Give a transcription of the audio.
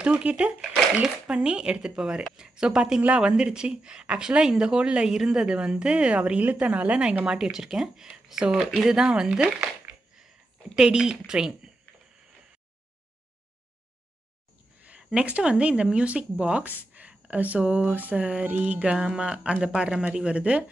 தூக்கிட்டு லிஃப்ட் பண்ணி எடுத்துகிட்டு போவார். ஸோ பார்த்தீங்களா, வந்துடுச்சு. ஆக்சுவலாக இந்த ஹோலில் இருந்தது வந்து அவர் இழுத்தனால நான் இங்கே மாட்டி வச்சுருக்கேன். ஸோ இதுதான் வந்து teddy train. Next வந்து இந்த music box. So சரி கம அந்த பாடுற மாதிரி வருது.